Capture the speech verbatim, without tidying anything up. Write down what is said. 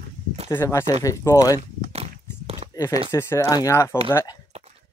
Doesn't matter if it's boring, if it's just uh, hanging out for a bit.